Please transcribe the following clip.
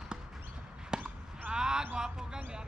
Ah, gwapo gang.